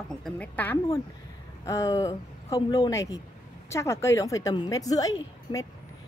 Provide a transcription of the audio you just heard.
Khoảng tầm 1m8 luôn. Không, lô này thì chắc là cây nó cũng phải tầm mét rưỡi, mét.